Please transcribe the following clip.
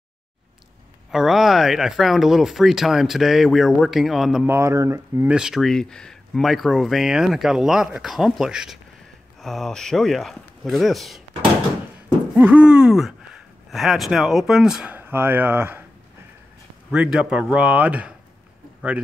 All right, I found a little free time today. We are working on the Modern Mystery Microvan. Got a lot accomplished. I'll show you. Look at this. Woohoo! The hatch now opens. I rigged up a rod right in